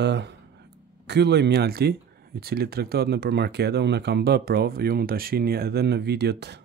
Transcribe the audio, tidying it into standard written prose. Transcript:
Ky lloj mjalti, i cili tregtohet nëpër markete, unë e kam bë provë, ju mund ta shihni edhe në videot.